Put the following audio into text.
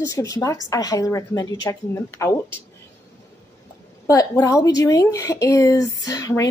Description box. I highly recommend you checking them out. But what I'll be doing is